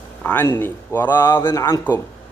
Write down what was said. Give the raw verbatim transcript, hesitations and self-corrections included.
عني وراض عنكم.